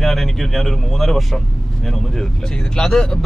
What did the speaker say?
ഞാനൊരു 3.5 വർഷം ഞാൻ ഒന്നും ചെയ്തിട്ടില്ല. അത്.